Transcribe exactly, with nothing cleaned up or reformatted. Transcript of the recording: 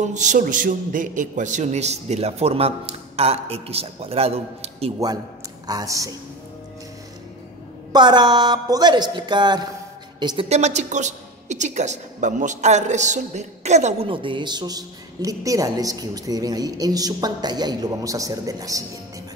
Solución de ecuaciones de la forma ax al cuadrado igual a c. Para poder explicar este tema, chicos y chicas, vamos a resolver cada uno de esos literales que ustedes ven ahí en su pantalla y lo vamos a hacer de la siguiente manera.